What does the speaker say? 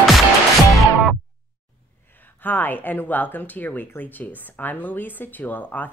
Hi, and welcome to your Weekly Juice. I'm Louisa Jewell, author.